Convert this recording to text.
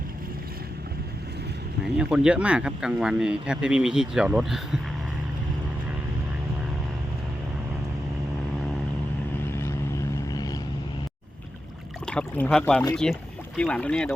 หมายนี้คนเยอะมากครับกลางวันนี่แทบจะไม่มีที่จอดรถ ครับหนึ่งพักกว่าเมื่อกี้ ที่หวานตัวเนี้ย